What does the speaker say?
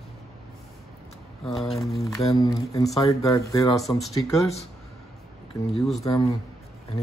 And then inside that there are some stickers. You can use them.